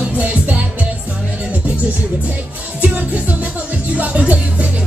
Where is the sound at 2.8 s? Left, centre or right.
Right.